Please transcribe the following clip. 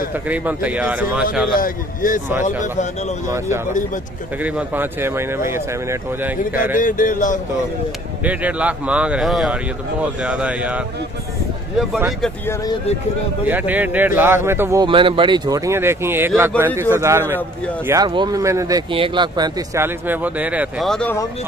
तकरीबन तैयार है माशाल्लाह। ये साल में फाइनल हो जाएंगे, बड़ी तकरीबन 5-6 महीने में ये सेमिनेट हो जाएंगे। कह रहे हैं 1.5-1.5 लाख। तो 1.5-1.5 लाख मांग रहे हैं यार, ये तो बहुत ज्यादा है यार। ये बड़ी कटिया ना, ये देखे ना बड़ी यार 1.5-1.5 लाख में तो वो मैंने बड़ी छोटियां देखी हैं 1,35,000 में यार, वो भी मैंने देखी 1,35,000-40 में वो दे रहे थे। हाँ, तो हम।